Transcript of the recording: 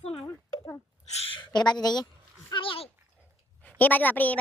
એ બાજુ જઈએ, એ બાજુ આપણી.